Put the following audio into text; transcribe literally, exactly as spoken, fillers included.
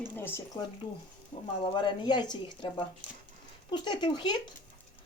Під низ я кладу, бо мало варені яйця, їх треба пустити в хід.